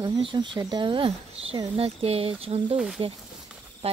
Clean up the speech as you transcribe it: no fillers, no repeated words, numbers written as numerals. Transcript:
Nyob zoo sawv daws, sij hawm no ces tsaus ntuj ces